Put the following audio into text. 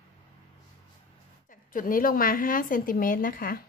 จากจุดนี้ลงมา5เซนติเมตรนะคะ